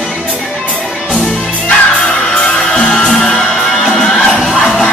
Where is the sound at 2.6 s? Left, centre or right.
Left.